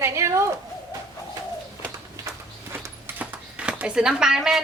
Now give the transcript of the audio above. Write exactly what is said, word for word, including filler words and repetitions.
ไหนเนี่ยลูก ไปซื้อน้ำปลาให้แม่